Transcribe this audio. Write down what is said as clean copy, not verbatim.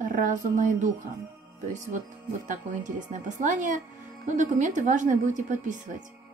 разума и духа. То есть вот такое интересное послание. Ну, документы важные будете подписывать.